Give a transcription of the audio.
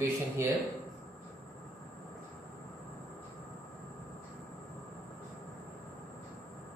Here.